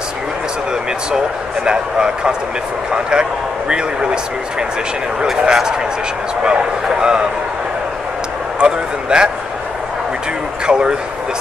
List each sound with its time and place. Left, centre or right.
1.1 s speech: centre
8.5 s a man's voice: centre
10.7 s a man's voice: centre